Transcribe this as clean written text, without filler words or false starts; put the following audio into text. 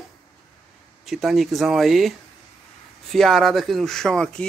Titaniczão aí. Fiarada aqui no chão aqui.